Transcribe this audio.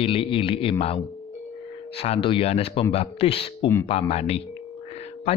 Ili-ilike mau. Santo Yohanes Pembaptis umpamane.